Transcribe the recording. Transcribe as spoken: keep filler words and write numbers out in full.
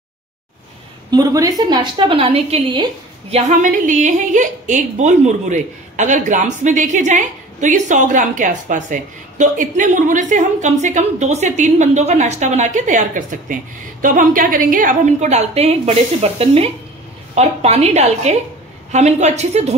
मुरमुरे से नाश्ता बनाने के लिए यहाँ मैंने लिए हैं ये एक बोल मुरमुरे। अगर ग्राम्स में देखे जाएं तो ये सौ ग्राम के आसपास है। तो इतने मुरमुरे से हम कम से कम दो से तीन बंदों का नाश्ता बना के तैयार कर सकते हैं। तो अब हम क्या करेंगे, अब हम इनको डालते हैं एक बड़े से बर्तन में और पानी डाल के हम इनको अच्छे से धो।